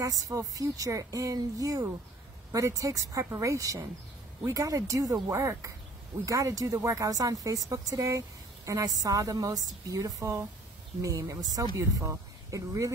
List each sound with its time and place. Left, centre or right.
0.0 s speech: right